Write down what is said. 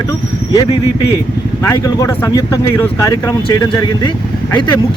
ABVP నాయకులు కూడా సంయుక్తంగా ఈరోజు కార్యక్రమం చేయడం జరిగింది. అయితే ముఖ్య